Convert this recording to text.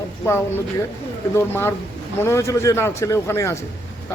বা অন্যদিকে, কিন্তু ওর মার মনে হয়েছিল যে না, ছেলে ওখানে আছে।